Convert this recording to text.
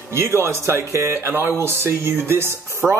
You guys take care, and I will see you this Friday.